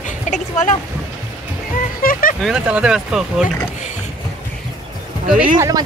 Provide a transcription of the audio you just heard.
এটা কিছু বলো। আমি এখন চালাতে ব্যস্ত ফোন। তো বেশ ভালো।